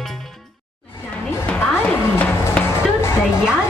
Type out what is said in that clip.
मचाने आ रही है तो तैयार।